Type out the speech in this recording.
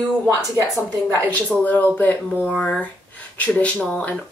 You want to get something that is just a little bit more traditional and